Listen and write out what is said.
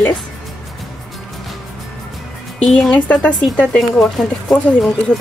Y en esta tacita tengo bastantes cosas, incluso